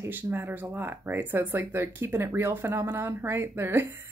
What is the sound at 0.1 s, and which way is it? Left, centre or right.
Speech, right.